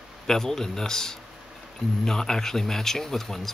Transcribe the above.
beveled and thus not actually matching with one's